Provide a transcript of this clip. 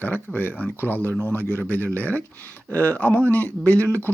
Ve hani kurallarını ona göre belirleyerek. Ama hani belirli